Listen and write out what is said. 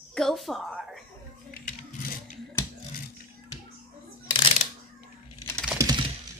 Go far.